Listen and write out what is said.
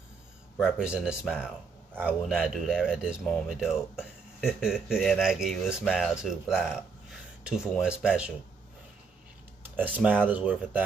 Represent a smile. I will not do that at this moment, though. And I give you a smile, too. Plow. 2 for 1 special. A smile is worth a